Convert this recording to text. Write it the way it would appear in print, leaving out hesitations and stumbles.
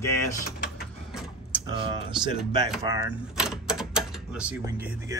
Gas. Said it's backfiring. Let's see if we can get the gas.